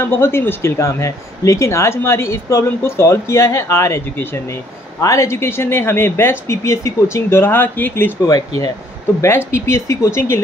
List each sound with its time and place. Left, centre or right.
0.0 s speech: left
8.2 s speech: left
9.2 s speech: left